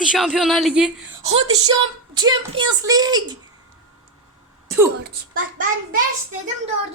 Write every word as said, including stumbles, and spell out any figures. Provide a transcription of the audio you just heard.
Şampiyonlar Ligi. Hadi Şamp Champions League. Puh. Bak ben beş dedim, dört.